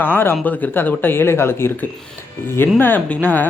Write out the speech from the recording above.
6:50க்கு இருக்குது, அதை விட்டால் 7:15க்கு இருக்குது. என்ன அப்படின்னா,